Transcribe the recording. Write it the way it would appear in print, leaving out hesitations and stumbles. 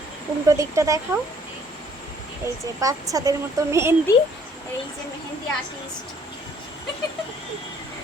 উল্টো দিকটা দেখাও। এই যে বাচ্চাদের মতো মেহেন্দি, এই যে মেহেন্দি আর্টিস্ট।